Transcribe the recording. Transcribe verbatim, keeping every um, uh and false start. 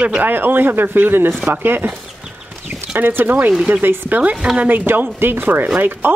I only have their food in this bucket, and it's annoying because they spill it and then they don't dig for it. Like, oh.